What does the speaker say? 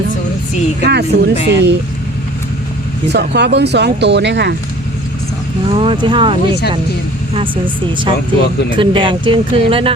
04กับ 504ขอเบิ้งสองตัวเนี่ยค่ะ อ๋อที่เฮาอันนี้กัน504ชัดเจนขึ้นแดงจึงครึ่งแล้วนะ